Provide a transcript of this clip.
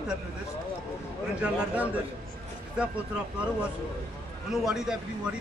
Anteplidir. Öncelerdendir. Bize fotoğrafları var. Bunu vali de biliyor, vali.